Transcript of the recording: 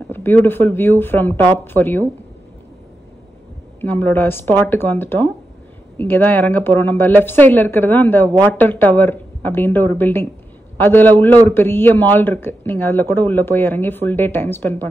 ஒரு beautiful view from top for you. நம்மளோட ஸ்பாட்டுக்கு வந்துட்டோம். இங்கே தான் இறங்க போகிறோம். நம்ம லெஃப்ட் சைடில் இருக்கிறது தான் அந்த வாட்டர் டவர் அப்படின்ற ஒரு பில்டிங். அதில் உள்ள ஒரு பெரிய மால் இருக்குது. நீங்கள் அதில் கூட உள்ளே போய் இறங்கி full day time spend பண்ணலாம்.